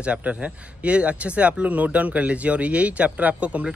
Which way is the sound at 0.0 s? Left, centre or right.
Right.